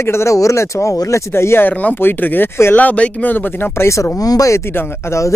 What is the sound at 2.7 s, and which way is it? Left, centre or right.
Speech, left.